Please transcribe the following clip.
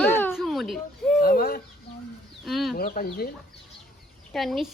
Sumudi.